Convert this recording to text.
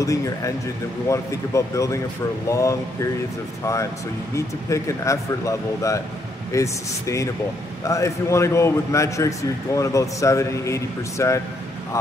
Building your engine, then we want to think about building it for long periods of time. So you need to pick an effort level that is sustainable. If you want to go with METRx, you're going about 70, 80%.